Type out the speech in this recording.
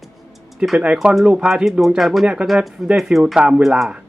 ที่เป็นไอคอนรูปพระอาทิตย์ดวงจันทร์พวกเนี้ยก็จะได้ fill ตามเวลา